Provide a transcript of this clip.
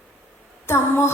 Там.